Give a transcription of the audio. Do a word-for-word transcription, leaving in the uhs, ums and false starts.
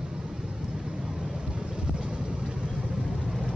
(no speech)